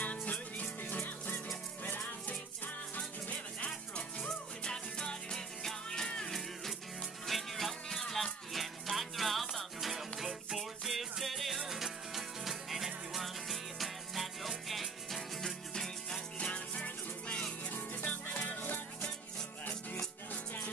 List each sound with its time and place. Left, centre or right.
0.0 s music: left
3.0 s music: left
4.6 s music: centre
7.2 s music: centre
8.5 s music: centre
16.5 s music: left
17.6 s music: left